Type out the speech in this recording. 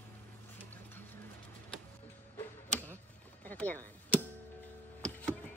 Okay.